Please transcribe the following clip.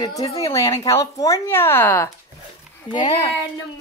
At Disneyland in California. Yeah. And then